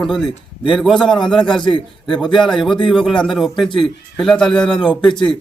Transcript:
ఉంటుంది. దీనికోసం మనం అందరం కలిసి రేపు ఉదయాల యువతి యువకులను అందరినీ ఒప్పించి, పిల్లల తల్లిదండ్రులను ఒప్పించి.